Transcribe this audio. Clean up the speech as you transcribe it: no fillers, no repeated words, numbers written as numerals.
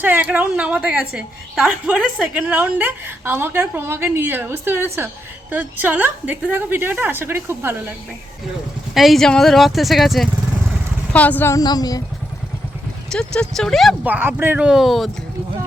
এক রাউন্ড নামাতে গেছে, তারপরে সেকেন্ড রাউন্ডে আমাকে আর প্রমাকে নিয়ে যাবে, বুঝতে পেরেছো? তো চলো দেখতে থাকো ভিডিওটা, আশা করি খুব ভালো লাগবে। এই যে আমাদের রথ এসে গেছে ফার্স্ট রাউন্ড নামিয়ে। চড়ে বাপরে রোদ।